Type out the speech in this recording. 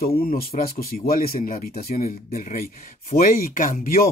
Unos frascos iguales en la habitación del rey. Fue y cambió.